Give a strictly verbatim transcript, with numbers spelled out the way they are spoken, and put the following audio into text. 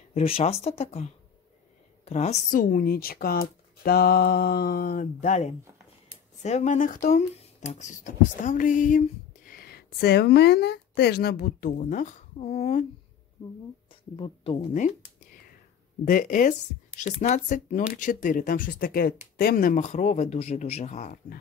Рюшаста така. Красунечка. Та далі. Це в мене хто? Так, сюди поставлю її. Це в мене теж на бутонах. О, от, бутони. Д С шістнадцять нуль чотири. Там щось таке темне, махрове, дуже-дуже гарне.